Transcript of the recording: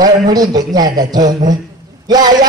Mulinde nyanga chenywe. Yaya.